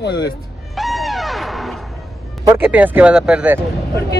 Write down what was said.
De esto. ¿Por qué piensas que vas a perder? Porque